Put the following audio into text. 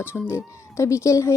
পছন্দের। তো বিকেল হয়ে।